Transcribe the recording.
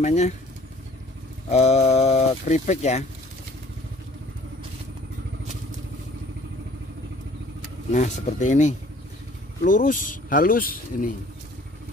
Namanya keripik ya. Nah, seperti ini, lurus, halus ini.